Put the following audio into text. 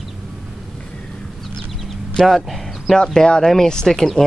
Not bad. I may stick an